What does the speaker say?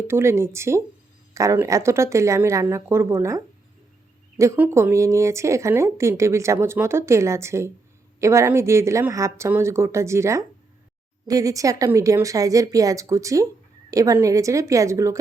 তুলে নিচ্ছি, কারণ এতটা তেলে আমি রান্না করব না। দেখুন কমিয়ে নিয়েছি, এখানে 3 টেবিল চামচ মতো তেল আছে। এবার আমি দিয়ে দিলাম হাফ চামচ গোটা জিরা, দিয়ে দিচ্ছি একটা মিডিয়াম সাইজের পেঁয়াজ কুচি। এবার নেড়ে চেড়ে পেঁয়াজগুলোকে